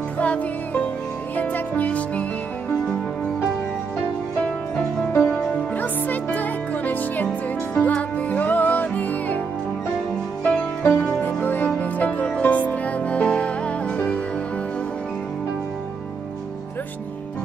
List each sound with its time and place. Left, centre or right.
0.2 s music: centre
4.4 s music: centre
10.4 s music: centre